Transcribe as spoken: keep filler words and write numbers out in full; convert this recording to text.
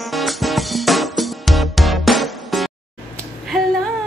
Hello!